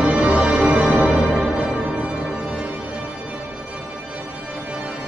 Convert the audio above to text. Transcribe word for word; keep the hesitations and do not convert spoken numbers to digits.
(no speech)